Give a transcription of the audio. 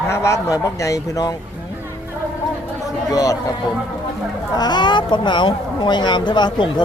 5 บาท หน่วยบักใหญ่พี่น้อง สุดยอดครับผม ป๊าด ผักหนาว หน่วยงามแท้ว่า ถุงเท่า